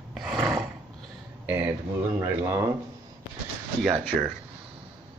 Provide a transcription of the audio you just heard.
And moving right along, you got your